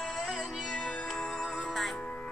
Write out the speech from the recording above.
Bye.